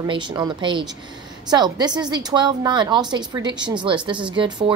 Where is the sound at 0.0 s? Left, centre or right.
Centre.